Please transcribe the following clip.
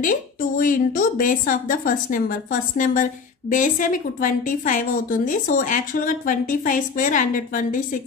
2 into base of the first number. First number బేసే మీకు 25 అవుతుంది. So యాక్చువల్గా 25 square and 26.